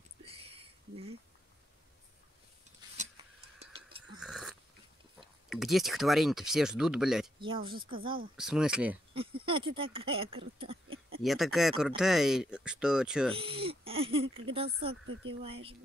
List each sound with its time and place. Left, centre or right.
0.2 s a sound: centre
3.0 s a sound: right
4.2 s dog: centre
5.5 s speech: centre
7.3 s speech: centre
8.4 s speech: centre
9.4 s speech: centre
11.2 s speech: centre
13.3 s speech: centre